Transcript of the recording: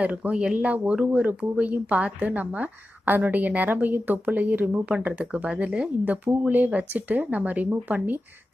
இருக்கும். எல்லா ஒரு ஒரு பூவையும் பார்த்து நம்ம அதனுடைய நரம்பையும் தொப்புளையும் ரிமூவ் பண்ணுறதுக்கு பதில் இந்த பூவுலே வச்சுட்டு நம்ம ரிமூவ் பண்ணி.